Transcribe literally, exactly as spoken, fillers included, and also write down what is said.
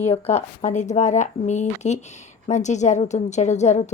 యొక్క పని ద్వారా మీకు మంచి జరుగుతుంది, చెడు జరుగుతుంది.